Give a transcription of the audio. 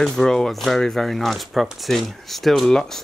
Overall, a very, very nice property. Still lots